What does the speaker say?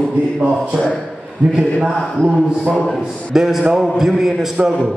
Getting off track. You cannot lose focus. There's no beauty in the struggle.